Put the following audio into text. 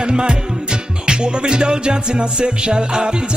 And mind. Overindulgence in a sexual appetite.